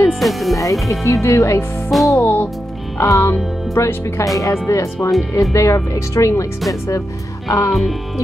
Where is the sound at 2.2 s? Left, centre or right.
Left.